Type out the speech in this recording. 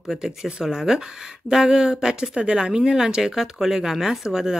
Protecție solară, dar pe acesta de la mine l-a încercat colega mea să vadă.